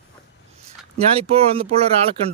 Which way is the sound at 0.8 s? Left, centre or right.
Centre.